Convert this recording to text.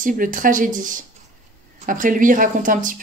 Tragédie. Après, lui, il raconte un petit